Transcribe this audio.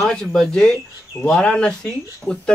5 बजे वाराणसी उत्तर।